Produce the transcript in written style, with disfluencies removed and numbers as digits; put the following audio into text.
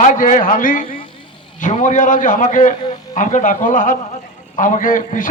আজ এই হালি ঝুমরিয়ারা যে আমাকে ডাকলা হাত আমাকে।